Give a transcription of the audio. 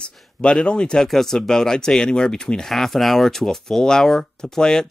But it only took us about, I'd say, anywhere between half an hour to a full hour to play it.